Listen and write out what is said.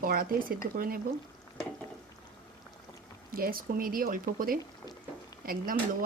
কড়াতেই সেদ্ধ করে নেব। গ্যাস কমিয়ে দিয়ে অল্প করে একদম লো।